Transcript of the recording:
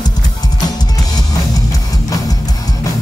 (no speech)